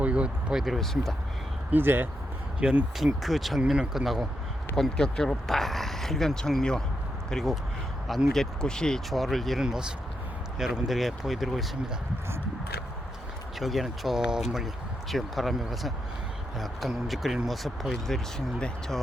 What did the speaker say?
보여드리고 있습니다. 이제 연핑크 장미는 끝나고 본격적으로 빨간 장미와 그리고 안갯꽃이 조화를 이루는 모습 여러분들에게 보여드리고 있습니다. 저기에는 저 멀리 지금 바람이 불어서 약간 움직거리는 모습 보여드릴 수 있는데, 저